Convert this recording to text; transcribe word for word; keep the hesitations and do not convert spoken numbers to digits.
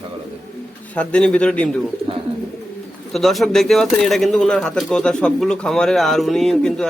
করা যায়। সাত দিনের ভিতরে ডিম দেবো। হ্যাঁ হ্যাঁ। তো দর্শক দেখতে পাচ্ছেন, এটা কিন্তু ওনার হাতের কথা সবগুলো খামারের, আর উনি কিন্তু।